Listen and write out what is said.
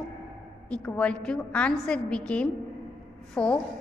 Equal to answer became 4.